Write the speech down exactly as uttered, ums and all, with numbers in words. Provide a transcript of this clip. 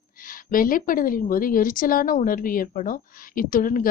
வெள்ளைப்படுதலின் போது எரிச்சலான உணர்வு ஏற்படும். இத்துடன்.